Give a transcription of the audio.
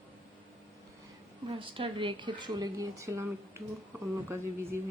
ব্রাশটা রেখে চলে গিয়েছিলাম, একটু অন্য কাজে বিজি।